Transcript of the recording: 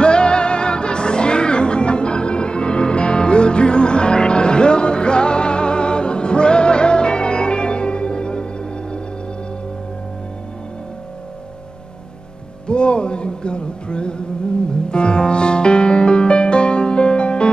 Glad to see you. Well, you ever got a prayer? Boy, you got a prayer in Memphis.